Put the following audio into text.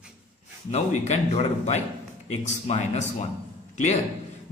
Now we can divide it by x minus 1. Clear?